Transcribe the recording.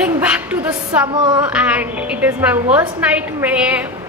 Back to the summer, and it is my worst nightmare.